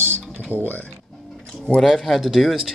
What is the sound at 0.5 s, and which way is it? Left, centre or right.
Speech, right.